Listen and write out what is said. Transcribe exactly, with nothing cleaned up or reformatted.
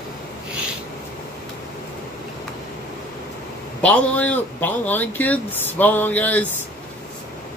Bottom line, bottom line, kids, bottom line, guys.